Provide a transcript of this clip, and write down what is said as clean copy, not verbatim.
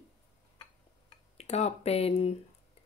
ก็เป็น